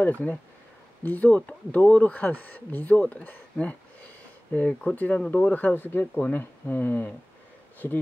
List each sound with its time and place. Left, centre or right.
0.0 s speech: left